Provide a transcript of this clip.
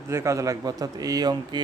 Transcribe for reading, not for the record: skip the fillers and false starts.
কাজে লাগবে, অর্থাৎ এই অঙ্কে।